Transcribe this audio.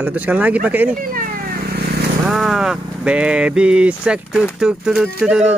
Letuskan lagi pakai ini. Wah, baby shark tuk tuk tuk tuk tuk.